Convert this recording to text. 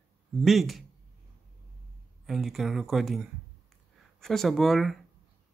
Big, and you can recording. First of all,